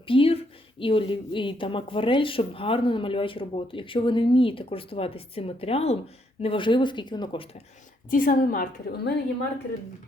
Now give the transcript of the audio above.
Пір і там акварель, щоб гарно намалювати роботу. Якщо ви не вмієте користуватись цим матеріалом, неважливо, скільки воно коштує. Ті самі маркери. У мене є маркери.